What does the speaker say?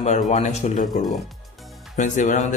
Number 1-এ solder করব। Friends, এবার আমাদের